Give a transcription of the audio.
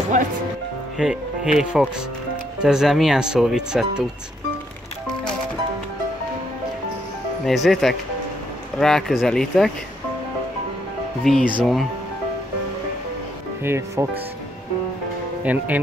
Volt. Hey, hey Fox, te ezzel milyen szóviccet tudsz? Nézzétek, ráközelítek. Vízum. Hey Fox. Én.